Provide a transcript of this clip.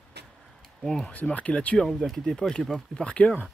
Bon, c'est marqué là-dessus, hein, vous inquiétez pas, je ne l'ai pas pris par cœur.